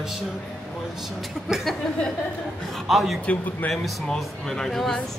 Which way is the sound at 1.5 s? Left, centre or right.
Centre.